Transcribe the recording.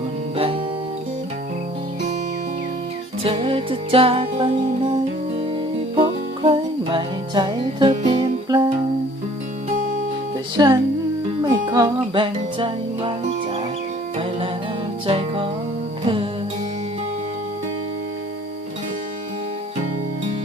วนแบ่ง เธอจะจากไปไหน พบใครใหม่ใจเธอเปลี่ยนแปลง แต่ฉันไม่ขอแบ่งใจไว้จากไปแล้วใจขอคืน